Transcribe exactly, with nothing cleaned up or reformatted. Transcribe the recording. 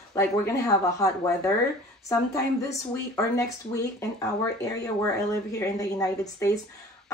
Like, we're gonna have a hot weather sometime this week or next week in our area where I live here in the United States.